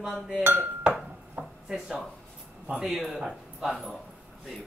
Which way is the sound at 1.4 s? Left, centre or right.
Right.